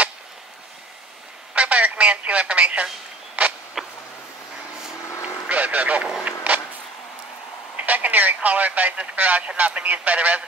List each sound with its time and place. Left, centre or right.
1.5 s telephone: right
3.4 s vehicle: right
3.8 s a sound: centre
5.2 s vehicle: right
7.7 s a man's voice: right